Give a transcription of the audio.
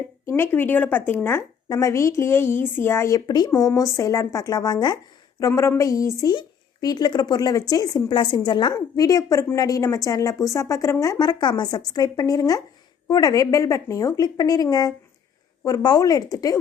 இன்றைக்கி வீடியோவில் பார்த்தீங்கன்னா நம்ம வீட்லேயே ஈஸியாக எப்படி மோமோஸ் செய்யலான்னு பார்க்கலாம் வாங்க. ரொம்ப ரொம்ப ஈஸி. வீட்டில் இருக்கிற பொருளை வச்சு சிம்பிளாக செஞ்சிடலாம். வீடியோக்கு போகிறதுக்கு முன்னாடி நம்ம சேனலை புதுசாக பார்க்குறவங்க மறக்காமல் சப்ஸ்கிரைப் பண்ணிடுங்க. கூடவே பெல் பட்டனையும் கிளிக் பண்ணிடுங்க. ஒரு பவுல் எடுத்துகிட்டு